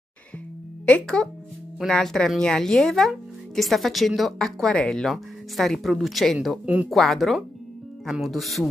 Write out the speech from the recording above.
Ecco un'altra mia allieva che sta facendo acquarello, sta riproducendo un quadro a modo suo.